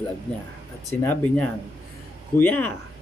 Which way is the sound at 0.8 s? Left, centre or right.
Centre.